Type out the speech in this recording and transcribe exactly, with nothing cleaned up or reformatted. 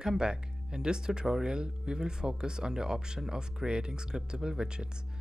Come back. In this tutorial, we will focus on the option of creating scriptable widgets.